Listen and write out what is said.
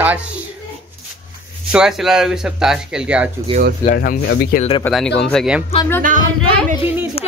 ताश। So guys फिलहाल अभी सब ताश खेल के आ चुके हैं और फिलहाल हम अभी खेल रहे हैं पता नहीं कौन सा गेम। हम लोग खेल रहे हैं।